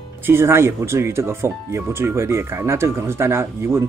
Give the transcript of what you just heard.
其实它也不至于这个缝也不至于会裂开。那这个可能是大家疑问。